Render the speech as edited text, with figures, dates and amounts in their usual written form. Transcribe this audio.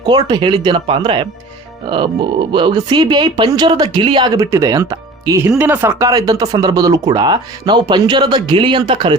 Court ಹೇಳಿದ್ದೇನಪ್ಪ ಅಂದ್ರೆ, CBI ಪಂಜರದ ಗಿಳಿಯಾಗಿಬಿಟ್ಟಿದೆ ಅಂತ. ಈ ಹಿಂದಿನ ಸರ್ಕಾರ ಇದ್ದಂಥ ಸಂದರ್ಭದಲ್ಲೂ ಕೂಡ ನಾವು ಪಂಜರದ ಗಿಳಿ ಅಂತ.